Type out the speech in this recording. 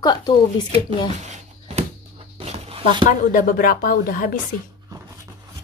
Kok tuh biskuitnya. Bahkan udah beberapa udah habis sih.